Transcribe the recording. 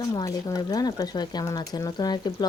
আসসালামু আলাইকুম এভরিওয়ান, আপনারা সবাই কেমন আছেন? নতুন আরেকটি ব্লগ।